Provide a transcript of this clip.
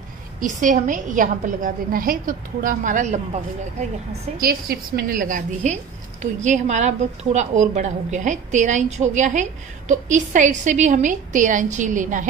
इसे हमें यहाँ पर लगा देना है, तो थोड़ा हमारा लंबा हो जाएगा। यहाँ से ये स्ट्रिप्स मैंने लगा दी है, तो ये हमारा अब थोड़ा और बड़ा हो गया है, 13 इंच हो गया है। तो इस साइड से भी हमें 13 इंच ही लेना है।